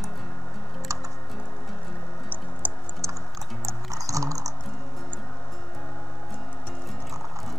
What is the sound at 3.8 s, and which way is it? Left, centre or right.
Music, right.